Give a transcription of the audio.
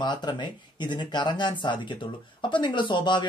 മാത്രമേ ഇതിന് കറങ്ങാൻ സാധിക്കത്തുള്ളൂ. അപ്പൊ നിങ്ങൾ സ്വാഭാവിക